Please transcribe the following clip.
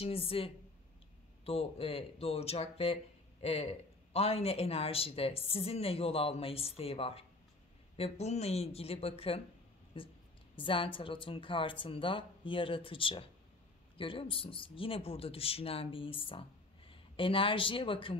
Eşinizi doğacak ve aynı enerjide sizinle yol alma isteği var. Ve bununla ilgili bakın Zen Tarot'un kartında yaratıcı. Görüyor musunuz? Yine burada düşünen bir insan. Enerjiye bakın.